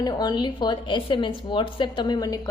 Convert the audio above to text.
Only for SMS, WhatsApp તમે મને.